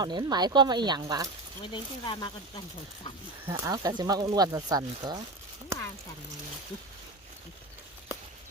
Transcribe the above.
นี่มันหมายความว่าอีหยังวะ วันนี้ที่ว่ามากันกันสั่น เอากะสิมาอ้วนๆสั่นๆตัว วางสั่นเลย